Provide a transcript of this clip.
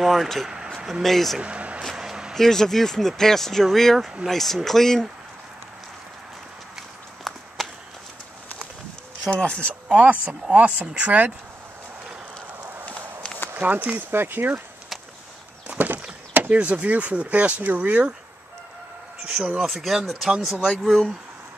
Warranty. Amazing. Here's a view from the passenger rear, nice and clean. Showing off this awesome, awesome tread. Conti's back here. Here's a view from the passenger rear. Just showing off again the tons of legroom.